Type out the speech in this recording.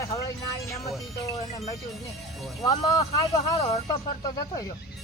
હવળી ના આવીને એમાંથી તો એને મટ્યું જ નહીં. આમાં હારો હારો હરતો ફરતો જતો રહ્યો.